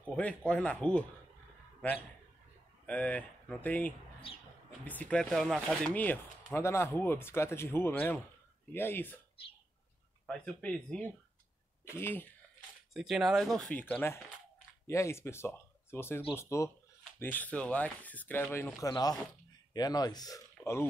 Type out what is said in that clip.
Correr, corre na rua, né? Não tem bicicleta na academia, anda na rua, bicicleta de rua mesmo. E é isso. Faz seu pezinho que sem treinar nós não fica, né? E é isso, pessoal. Se vocês gostou, deixa o seu like, se inscreve aí no canal. E é nóis. Falou!